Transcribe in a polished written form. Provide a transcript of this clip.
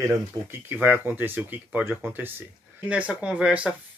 Esperando o que que vai acontecer, o que que pode acontecer. E nessa conversa